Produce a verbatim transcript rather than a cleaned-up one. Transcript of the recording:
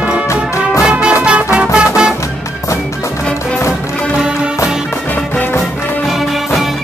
(no speech)